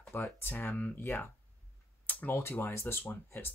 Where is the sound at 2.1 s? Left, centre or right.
Left.